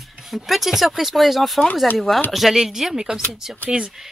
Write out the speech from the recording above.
Une petite surprise pour les enfants, vous allez voir. J'allais le dire, mais comme c'est une surprise,